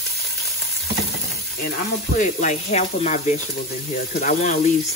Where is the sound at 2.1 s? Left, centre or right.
Left.